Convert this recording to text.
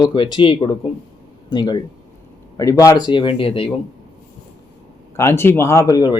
வெற்றியை கொடுக்கும். நீங்கள் வழிபாடு செய்ய வேண்டிய தெய்வம் காஞ்சி மகாபெரியவர்.